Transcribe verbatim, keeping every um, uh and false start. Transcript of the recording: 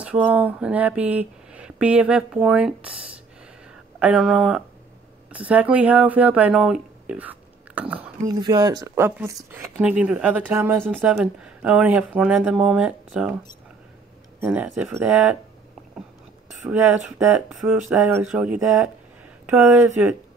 Full and happy. B F F points. I don't know exactly how I feel, but I know if you can feel it up with connecting to other Thomas and stuff, and I only have one at the moment, so and that's it for that. For that, that fruits, I already showed you that. Toilet, if you're